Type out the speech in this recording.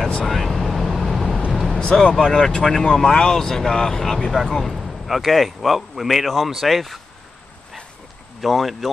That sign. So about another 20 more miles and I'll be back home. Okay, well, we made it home safe. The only